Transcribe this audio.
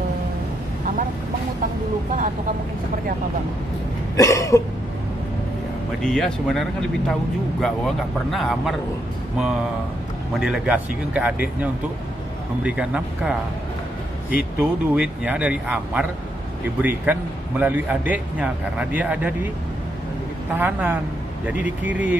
Amar mengutang dulu kah ataukah mungkin seperti apa, Bang? Ya, media sebenarnya kan lebih tahu juga bahwa nggak pernah Amar mendelegasikan ke adiknya untuk memberikan nafkah. Itu duitnya dari Amar diberikan melalui adiknya karena dia ada di tahanan, jadi dikirim.